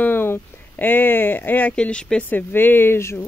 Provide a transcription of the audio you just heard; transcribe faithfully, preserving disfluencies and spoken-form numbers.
É, é aqueles percevejo.